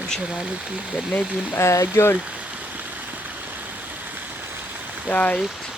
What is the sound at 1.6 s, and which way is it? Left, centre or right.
Speech, left.